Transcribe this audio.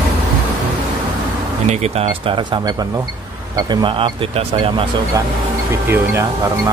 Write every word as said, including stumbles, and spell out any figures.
Ini kita sterek sampai penuh, tapi maaf tidak saya masukkan videonya karena